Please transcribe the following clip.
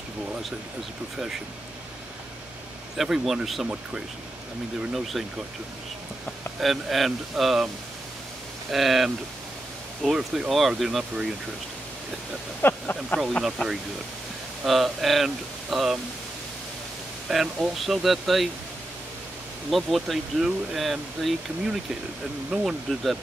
Of all, as a profession, everyone is somewhat crazy. I mean, there are no sane cartoonists, or if they are, they're not very interesting, and probably not very good. And also that they love what they do and they communicate it. And no one did that.